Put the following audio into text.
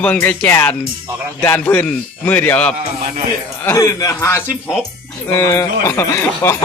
เบิ่งไก่แก่น ด้านพื้นมือเดียวครับ นี่นะ56 เออ